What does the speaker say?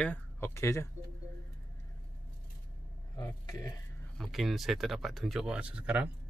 Okey je. Okey, mungkin saya tak dapat tunjuk buat masa sekarang.